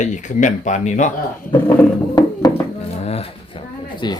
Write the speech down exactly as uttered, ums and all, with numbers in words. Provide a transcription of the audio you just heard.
อีกคือแม่นปานนี้เนาะ อ่า อ่าครับ F C.